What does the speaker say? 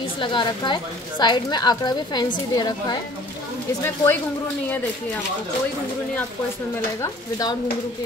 Piece लगा रखा है, साइड में आंकड़ा भी फैंसी दे रखा है। इसमें कोई घुंघरू नहीं है, देखिए आपको कोई घुंघरू नहीं आपको इसमें मिलेगा, विदाउट घुंघरू के।